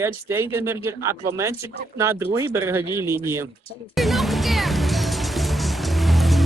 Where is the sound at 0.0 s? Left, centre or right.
Centre.